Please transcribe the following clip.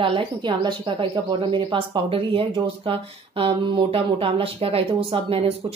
डाला है, क्योंकि आंवला शिकाकाई का पाउडर मेरे पास पाउडर ही है, जो उसका मोटा मोटा आंवला शिकाकाई था वो सब मैंने उसको।